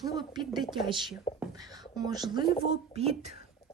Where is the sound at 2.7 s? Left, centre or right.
Centre.